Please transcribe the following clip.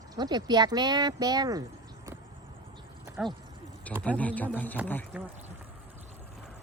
มันเปียกๆ แน่แป้ง เอ้า จอบไปแม่ จอบไป จอบไป จอบ